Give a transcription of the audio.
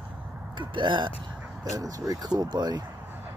Look at that. That is very cool, buddy.